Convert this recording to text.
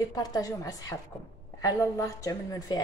بارطاجيو مع صحابكم، على الله تعمل منفعه.